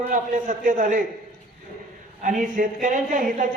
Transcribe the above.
आपल्या सत्तेत आले आणि शेतकऱ्यांच्या हिताच्या.